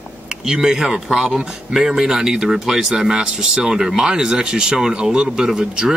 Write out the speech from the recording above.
You may have a problem, may or may not need to replace that master cylinder. Mine is actually showing a little bit of a drip.